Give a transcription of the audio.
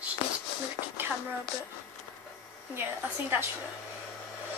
Just need to move the camera a bit. Yeah, I think that should.